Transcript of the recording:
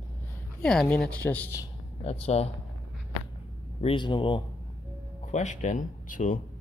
Yeah, I mean, it's just, that's a reasonable question to